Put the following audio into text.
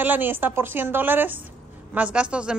Melanie está por $100 más gastos de